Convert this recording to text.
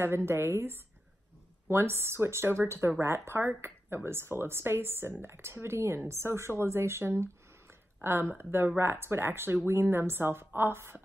7 days. Once switched over to the rat park that was full of space and activity and socialization, the rats would actually wean themselves off